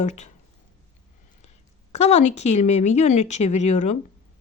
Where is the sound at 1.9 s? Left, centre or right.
Centre.